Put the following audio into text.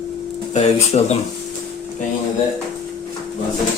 Bayağı güçlü oldum. Ben yine de bazen.